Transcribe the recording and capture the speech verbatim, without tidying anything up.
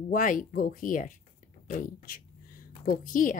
Y go here, H go here.